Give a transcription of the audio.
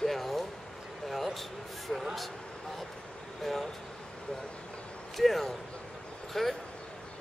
Down, out, front, up, out, back, down. Okay?